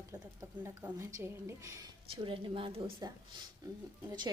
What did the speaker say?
తప్పకుండా కామెంట్ చేయండి. చూడండి మా దోశ.